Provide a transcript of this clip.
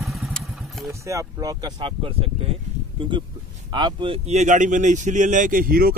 तो ऐसे आप प्लग का साफ कर सकते हैं, क्योंकि आप ये गाड़ी मैंने इसीलिए लिया है कि हीरो।